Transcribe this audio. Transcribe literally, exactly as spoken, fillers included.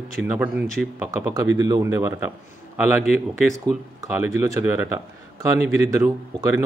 చిన్నప్పటి నుంచి పక్కపక్క వీధుల్లో ఉండేవారట. అలాగే ఒకే స్కూల్, కాలేజీలో చదివారట. కానీ వీరిద్దరూ ఒకరినొకరు.